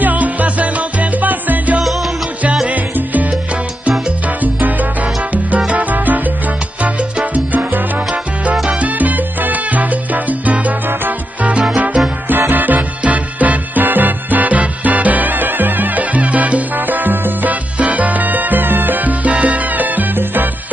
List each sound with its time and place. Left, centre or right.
0.0 s music: right
2.7 s salsa music: right
4.4 s salsa music: right
12.3 s music: right